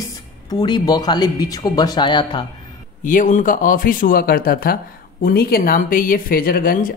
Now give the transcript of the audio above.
इस पूरी बौखाली बीच को बसाया था। ये उनका ऑफिस हुआ करता था, उन्हीं के नाम पे ये फ्रेजरगंज